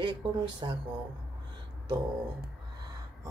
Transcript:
꿀을 싸고 또.